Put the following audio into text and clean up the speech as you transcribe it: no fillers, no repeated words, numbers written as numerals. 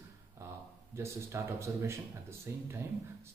Just to start observation, at the same time.